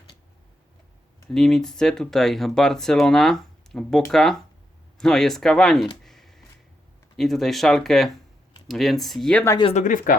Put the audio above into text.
Limitce tutaj Barcelona, Boca, no jest Cavani. I tutaj Schalke, więc jednak jest dogrywka.